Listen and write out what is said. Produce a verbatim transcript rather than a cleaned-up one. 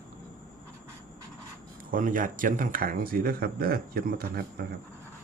ขออนุญาตเขียนทางขางสีเด้อครับเด้อเขียนมาถนัดนะครับ